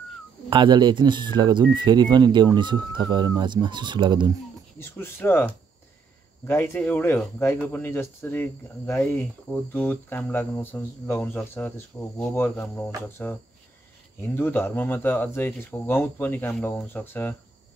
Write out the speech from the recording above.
आजलाई यति नै सुसुलाको धुन, फेरि पनि ल्याउनेछु तपाईँहरू माझमा सुसुलाको धुन। इस्कुस र गाई चाहिँ एउटै हो। गाईको पनि जसरी गाईको दुध काम लगाउन सक्छ, त्यसको गोबर काम लगाउन सक्छ। हिन्दू धर्ममा त अझै त्यसको गौत पनि काम लगाउन सक्छ।